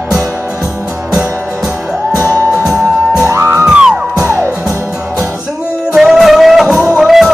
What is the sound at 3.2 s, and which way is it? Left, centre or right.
Music, right.